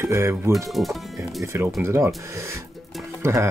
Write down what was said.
Wood, oh, if it opens at all.